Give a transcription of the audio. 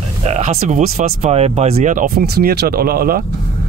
Hast du gewusst, was bei Seat auch funktioniert statt Hola Hola?